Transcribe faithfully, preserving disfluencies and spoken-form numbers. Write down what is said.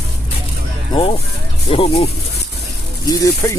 နော်ဟိုမူဒီဒီဖိတ်။